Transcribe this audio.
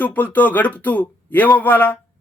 యూట్యూబ్లతో గడుపుతూ ఏమవ్వాలా?